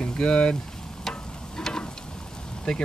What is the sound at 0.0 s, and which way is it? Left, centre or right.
Speech, left.